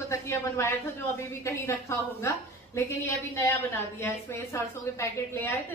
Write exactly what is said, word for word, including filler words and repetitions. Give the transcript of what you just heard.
तकिया बनवाया था जो अभी भी कहीं रखा होगा, लेकिन ये अभी नया बना दिया है। इसमें सरसों के पैकेट ले आए थे।